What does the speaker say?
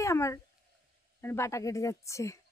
আমার বাটা কেটে যাচ্ছে।